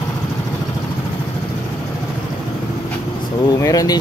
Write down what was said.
So meron din